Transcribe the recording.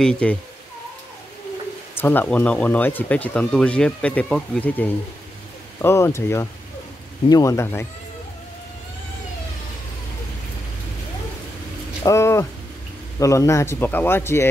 Chị sau là ôn nó chỉ bé chỉ toàn tu riêng bé để bóc cứ thế chị ô trời ơi nhung anh ta này ơ rồi na chỉ bỏ các quá chị.